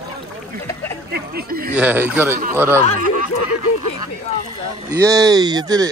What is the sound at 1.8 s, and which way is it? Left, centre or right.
Speech, centre.